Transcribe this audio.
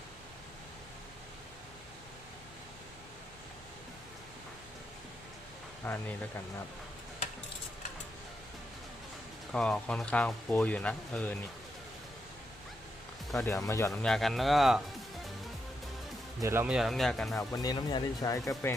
อันนี้แล้วกันนะครับ ก็ค่อนข้างฟูอยู่นะ เออนี่ ก็เดี๋ยวมาหยอดน้ำยากันแล้วก็ เดี๋ยวเรามาหยอดน้ำยากันครับ วันนี้น้ำยาที่ใช้ก็เป็น